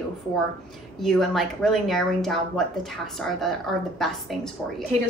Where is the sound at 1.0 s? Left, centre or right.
Centre.